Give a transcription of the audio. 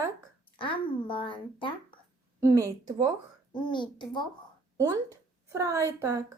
Am Montag, Mittwoch Mittwoch und Freitag.